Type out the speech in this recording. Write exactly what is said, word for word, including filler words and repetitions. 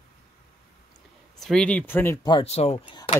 three D printed parts. So I